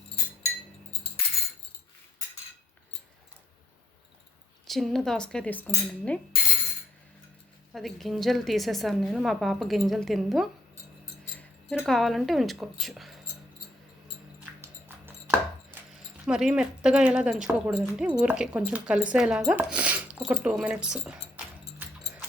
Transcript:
చిన్న దోసకాయ తీసుకున్నానండి. అది గింజలు తీసేసాను నేను, మా పాప గింజలు తిందు, మీరు కావాలంటే ఉంచుకోవచ్చు. మరీ మెత్తగా ఎలా దంచుకోకూడదండి, ఊరికే కొంచెం కలిసేలాగా ఒక 2 మినిట్స్.